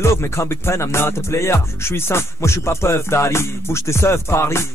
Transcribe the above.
Love, mais comme Big Pen, I'm not a player. Je suis sain, moi je suis pas Puff Daddy. Bouge tes seufs, Paris.